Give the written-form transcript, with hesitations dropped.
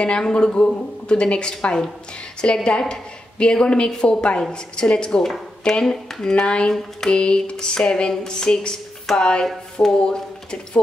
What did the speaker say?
Then I'm going to go to the next pile. So like that, we are going to make 4 piles. So let's go. 10, 9, 8, 7, 6, 5, 4, 4.